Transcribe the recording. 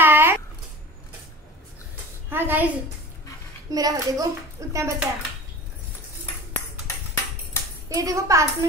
है। हाँ गाइस, मेरा देखो उतना बचा है। ये देखो पास में।